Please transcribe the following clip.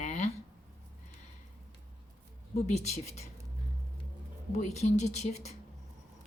Bu bir çift. Bu ikinci çift.